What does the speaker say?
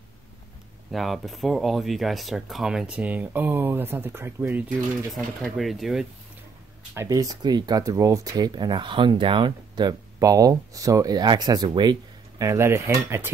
Now, before all of you guys start commenting, oh, that's not the correct way to do it, that's not the correct way to do it, I basically got the roll of tape and I hung down the ball so it acts as a weight, and I let it hang. I